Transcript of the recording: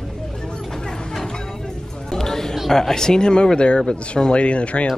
I seen him over there, but it's from Lady and the Tramp.